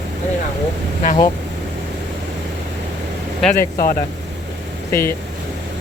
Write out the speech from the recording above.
อันนี้หน้าหก หน้าหก แล้วเด็กซอดอ่ะ สี่